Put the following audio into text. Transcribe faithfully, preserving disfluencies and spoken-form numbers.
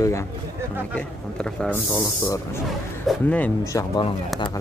Bo'lgan. Manaki, yon taraflarini to'liq ko'rinishi. Bunday yumshoq balonlar.